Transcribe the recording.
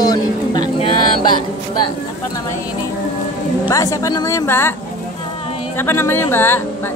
Mbaknya, Mbak siapa namanya ini? Mbak siapa namanya Mbak? Siapa namanya Mbak? Mbak.